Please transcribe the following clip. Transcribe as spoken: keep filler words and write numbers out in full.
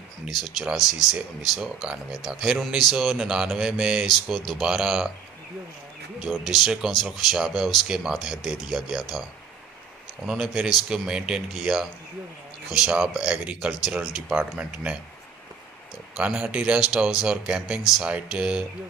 उन्नीस सौ चौरासी से उन्नीस सौ इक्यानवे तक। फिर उन्नीस सौ निन्यानवे में इसको दोबारा जो डिस्ट्रिक्ट काउंसिल खुशाब है उसके मातहत दे दिया गया था। उन्होंने फिर इसको मेंटेन किया खुशाब एग्रीकल्चरल डिपार्टमेंट ने। तो कनहट्टी रेस्ट हाउस और कैंपिंग साइट।